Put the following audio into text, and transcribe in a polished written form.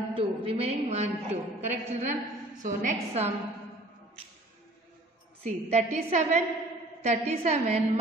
2, remaining 1 2. Correct, children? So next sum. See, 37 37.